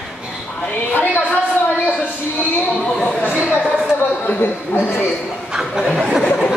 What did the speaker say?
अरे कसं असतं माहिती का सुशील? सुशील कसं असतं बघ. अरे.